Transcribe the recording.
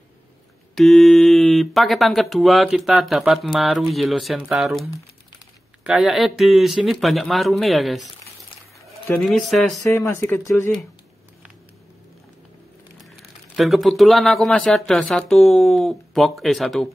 Di paketan kedua kita dapat Maru Yellow Sentarum. Kayaknya di sini banyak marune ya guys. Dan ini CC masih kecil sih. Dan kebetulan aku masih ada satu box.